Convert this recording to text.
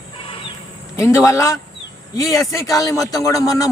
ఇందువల్ల ఈ SC colony మొత్తం కూడా మొన్న